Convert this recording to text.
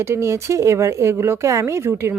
কেটে নিয়েছি। এবার এগুলোকে আমি রুটির